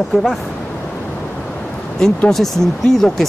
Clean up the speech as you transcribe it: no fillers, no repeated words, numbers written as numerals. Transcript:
Que baja. Entonces impido que